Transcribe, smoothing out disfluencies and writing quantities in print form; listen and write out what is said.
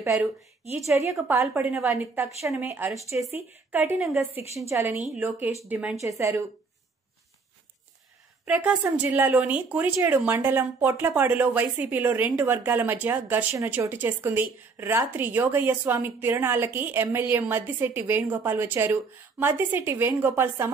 తెలిపారు. ఈ చర్యకు పాల్పడిన వారిని తక్షణమే అరెస్ట్ చేసి కఠినంగా శిక్షించాలని లోకేష్ డిమాండ్ చేశారు. ప్రకాశం జిల్లాలోని కురిచేడు మండలం పొట్లపాడులో వైసీపీలో రెండు వర్గాల మధ్య ఘర్షణ చోటు చేసుకుంది. రాత్రి యోగయ్య స్వామి తిరునాళ్లకి ఎమ్మెల్యే మద్దిశెట్టి వేణుగోపాల్ వచ్చారు. మద్దిశెట్టి వేణుగోపాల్.